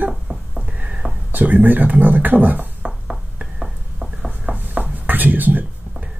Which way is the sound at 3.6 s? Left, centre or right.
Centre.